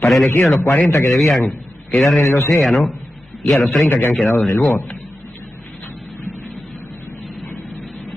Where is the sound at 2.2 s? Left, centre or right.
Left.